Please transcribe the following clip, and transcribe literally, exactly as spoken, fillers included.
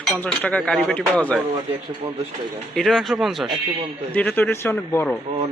পঞ্চাশ টাকা কারি পেটি পাওয়া যায়। একশো পঞ্চাশ টাকা। এটাও একশো পঞ্চাশ। একশো পঞ্চাশ। এটা তো এটার চেয়ে অনেক বড়।